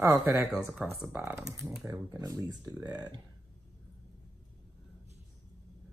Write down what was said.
Oh, okay, that goes across the bottom. Okay, we can at least do that.